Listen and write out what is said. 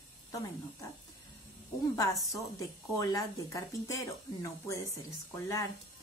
Tomen nota. Un vaso de cola de carpintero, no puede ser escolar.